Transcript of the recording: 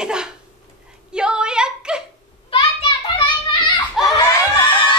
どようやく。ばあちゃん、ただいま。ただいま。